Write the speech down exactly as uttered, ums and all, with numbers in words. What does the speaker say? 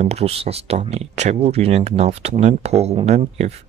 Ռուսաստանի, չէ՞ որ իրենք նավթ ունեն, փող ունեն եւ